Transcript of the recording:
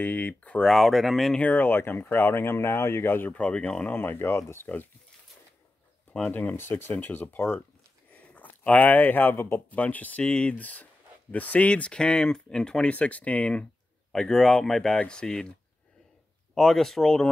Crowded them in here like I'm crowding them now. You guys are probably going, oh my God, this guy's planting them 6 inches apart. I have a bunch of seeds. The seeds came in 2016. I grew out my Bagseed. August rolled